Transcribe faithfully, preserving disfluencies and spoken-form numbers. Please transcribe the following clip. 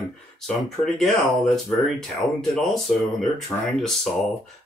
Some pretty gal that's very talented also, and they're trying to solve